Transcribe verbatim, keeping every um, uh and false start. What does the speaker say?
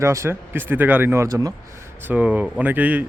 আসে কিস্তিতে গাড়ি নেওয়ার জন্য। সো অনেকেই।